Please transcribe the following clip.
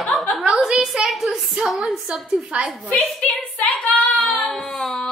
Rosie said to someone sub to 5 of us. 15 seconds!